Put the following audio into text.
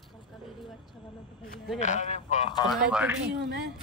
कल का वीडियो अच्छा बना तो भैया। देखे ना। अरे बहुत बढ़िया। हूँ मैं।